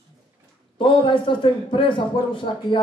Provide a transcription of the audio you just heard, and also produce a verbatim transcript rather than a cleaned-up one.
Todas estas empresas fueron saqueadas.